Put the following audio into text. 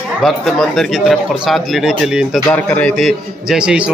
भक्त मंदिर की तरफ प्रसाद लेने के लिए इंतजार कर रहे थे। जैसे ही।